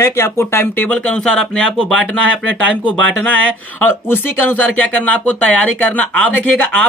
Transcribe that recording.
है कि आपको टाइम टेबल के अनुसार अपने आप को बांटना है, अपने टाइम को बांटना है और उसी के अनुसार क्या करना, आपको तैयारी करना। आप देखिएगा, आप।